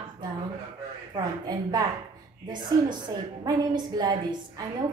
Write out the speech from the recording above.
Down, front and back. The scene is safe. My name is Gladys. I know.